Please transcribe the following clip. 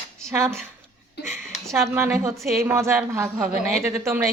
স্বাদ স্বাদ মানে হচ্ছে এই মজার ভাগ হবে না, এটাতে তোমরা।